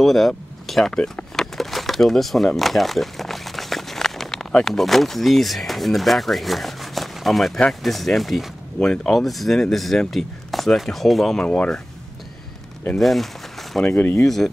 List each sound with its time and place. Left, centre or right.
0.0 s speech: centre
11.4 s speech: centre
12.9 s a sound: centre
13.8 s speech: left
14.2 s speech: centre